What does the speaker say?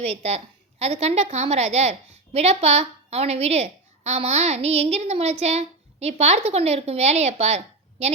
வைத்தார். அது கண்ட காமராஜர், விடப்பா அவனை விடு. ஆமா, நீ எங்கிருந்து முளைச்ச? நீ பார்த்து கொண்டு இருக்கும் வேலையை பார்.